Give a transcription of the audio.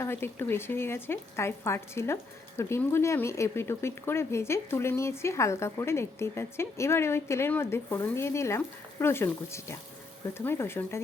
হয়তো একটু বেশি হয়ে গেছে, তাই ফাটছিল। তো ডিমগুলি আমি এপিট ওপিট করে ভেজে তুলে নিয়েছি হালকা করে, দেখতেই পাচ্ছেন। এবারে ওই তেলের মধ্যে ফোড়ন দিয়ে দিলাম রসুন কুচিটা। প্রথমে রসুনটা।